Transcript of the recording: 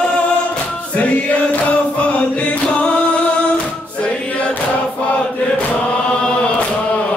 Sayyida Fatima, Sayyida Fatima.